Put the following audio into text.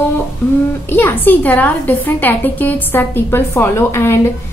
Yeah, see, there are different etiquettes that people follow, and